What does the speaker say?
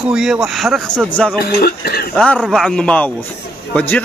Xuya, wa ḥreɣ xs ad ẓaɣ rrbeɛ n lmawet. Wa ǧi.